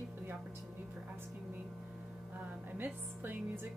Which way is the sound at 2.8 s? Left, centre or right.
Right.